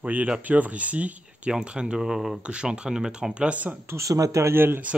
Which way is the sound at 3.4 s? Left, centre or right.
Right.